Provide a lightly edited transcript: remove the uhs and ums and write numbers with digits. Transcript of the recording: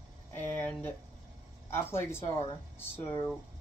And I play guitar, so.